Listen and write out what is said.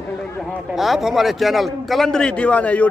आप हमारे चैनल कलंदरी दीवाने।